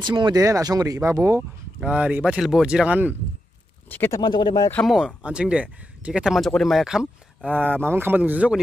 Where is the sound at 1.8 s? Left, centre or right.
Right.